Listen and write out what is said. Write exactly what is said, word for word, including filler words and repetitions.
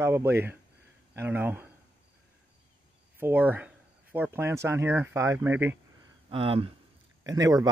Probably, I don't know, four, four plants on here, five maybe. Um, and they were